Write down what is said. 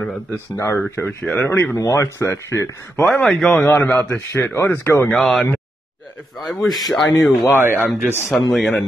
About this Naruto shit. I don't even watch that shit. Why am I going on about this shit? What is going on? If I wish I knew why I'm just suddenly in a